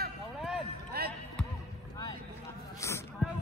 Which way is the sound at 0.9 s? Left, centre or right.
Right.